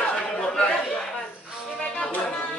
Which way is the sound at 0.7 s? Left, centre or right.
Centre.